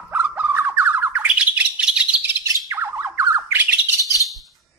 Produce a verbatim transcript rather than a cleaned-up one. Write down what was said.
(no speech)